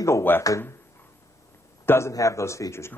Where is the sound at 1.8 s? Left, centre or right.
Left.